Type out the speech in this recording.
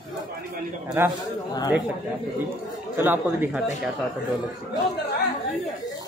है ना, देख सकते हैं आप भी। चलो आपको भी दिखाते हैं कैसा होता है दो लोग शिकार।